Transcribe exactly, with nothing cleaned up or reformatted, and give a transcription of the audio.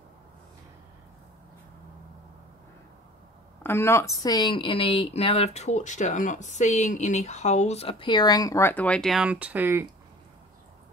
I'm not seeing any, now that I've torched it, I'm not seeing any holes appearing right the way down to